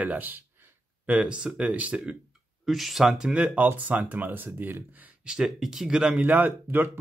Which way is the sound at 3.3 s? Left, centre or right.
Right.